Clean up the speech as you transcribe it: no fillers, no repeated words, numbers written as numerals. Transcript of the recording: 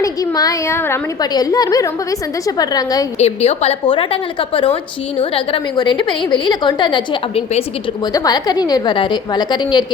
அன்னைக்கு மாயா, ரமணி பாட்டி எல்லாருமே ரொம்பவே சந்தோஷப்படுறாங்க. எப்படியோ பல போராட்டங்களுக்கு அப்புறம் சீனு, ரகுராம் இவங்க ரெண்டு பேரையும் வெளியில கொண்டு வந்தாச்சு அப்படின்னு பேசிக்கிட்டு இருக்கும்போது வழக்கறிஞர் வராரு. வழக்கறிஞர்.